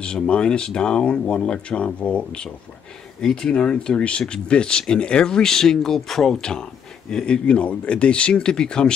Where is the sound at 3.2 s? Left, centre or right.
Centre.